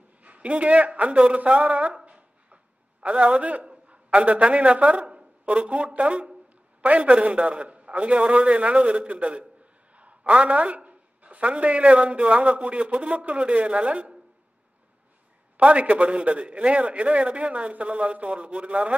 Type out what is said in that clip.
இங்கே அந்த ஒரு சாரார், அதாவது அந்த தனிநபர், ஒரு கூட்டம் பயன்பெறுகின்றார்கள், அங்கே அவர்களுடைய நலன் இருக்கின்றது. ஆனால் சந்தையிலே வந்து வாங்கக்கூடிய பொதுமக்களுடைய நலன் பாதிக்கப்படுகின்றது. எனவே நபிகள் நாயகம் ஸல்லல்லாஹு அலைஹி வஸல்லம் அவர்கள் கூறினார்கள்.